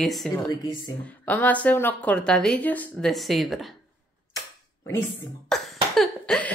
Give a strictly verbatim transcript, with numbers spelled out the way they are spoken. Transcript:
Y riquísimo. Vamos a hacer unos cortadillos de sidra. Buenísimo.